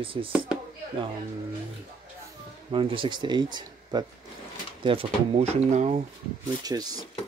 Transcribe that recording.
This is 168, but they have a promotion now, which is